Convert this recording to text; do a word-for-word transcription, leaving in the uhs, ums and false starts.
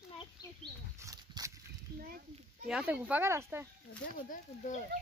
यहाँ से गुफा का रास्ता है। देखो देखो।